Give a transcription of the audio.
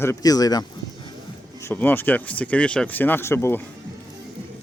Грибки зайдемо. Щоб знову ж таки якось цікавіше, якось інакше було.